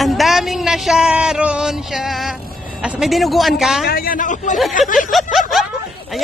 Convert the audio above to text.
Ang daming na siya roon siya. May dinuguan ka? Kaya na.